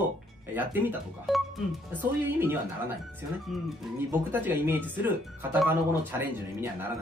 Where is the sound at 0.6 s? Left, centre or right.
Centre.